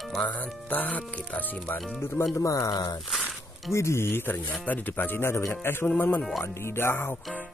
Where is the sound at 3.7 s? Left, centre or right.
Left.